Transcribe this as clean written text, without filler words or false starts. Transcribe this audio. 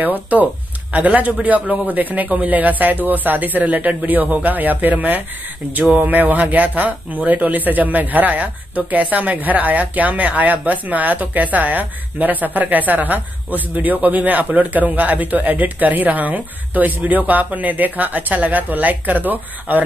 हो। तो अगला जो वीडियो आप लोगों को देखने को मिलेगा शायद वो शादी से रिलेटेड वीडियो होगा, या फिर मैं वहां गया था मुरई टोली से, जब मैं घर आया तो कैसा मैं घर आया, क्या मैं आया, बस में आया तो कैसा आया, मेरा सफर कैसा रहा, उस वीडियो को भी मैं अपलोड करूंगा। अभी तो एडिट कर ही रहा हूं। तो इस वीडियो को आपने देखा अच्छा लगा तो लाइक कर दो और।